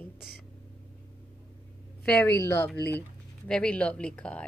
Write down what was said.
Very lovely, very lovely card.